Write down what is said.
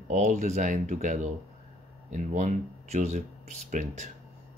All designed together in one Joseph sprint.